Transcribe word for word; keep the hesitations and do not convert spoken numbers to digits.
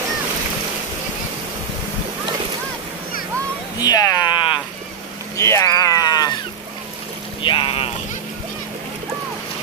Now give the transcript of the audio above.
Yeah. Yeah. Yeah.